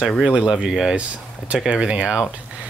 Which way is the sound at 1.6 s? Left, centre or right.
Right.